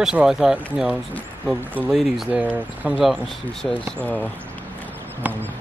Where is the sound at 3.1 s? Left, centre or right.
Centre.